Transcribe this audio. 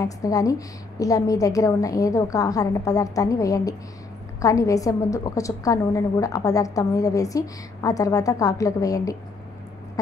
స్నాక్స్ని కానీ ఇలా మీ దగ్గర ఉన్న ఏదో ఒక ఆహార పదార్థాన్ని వేయండి. కానీ వేసే ముందు ఒక చుక్క నూనెను కూడా ఆ పదార్థం మీద వేసి ఆ తర్వాత కాకులకు వేయండి.